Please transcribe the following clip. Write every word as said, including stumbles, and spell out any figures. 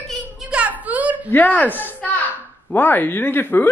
You got food? Yes. Stop. Why? You didn't get food?